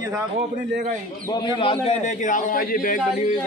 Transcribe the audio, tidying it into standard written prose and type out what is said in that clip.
वो अपनी ले गए, वो अपनी भाग गए लेके साहब, हमारी ये बैग बनी हुई।